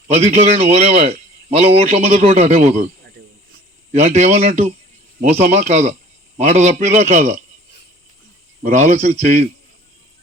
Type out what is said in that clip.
10ట్లో 2 పోలేవా, మళ్ళీ ఓట్ల మొదటి ఓటు అటే పోతుంది. అంటే ఏమన్నట్టు? మోసమా కాదా? మాట తప్పిర్రా కాదా? మరి ఆలోచన చేయండి.